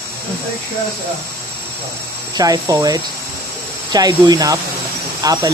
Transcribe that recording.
Try forward. Try going up. Up a